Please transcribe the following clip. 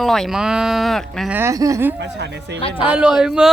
ร่อยมากนะฮะ มัทฉะในเซเว่น อร่อยมา